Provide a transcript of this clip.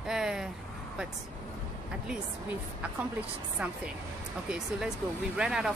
But at least we've accomplished something. Okay, so let's go. We ran out of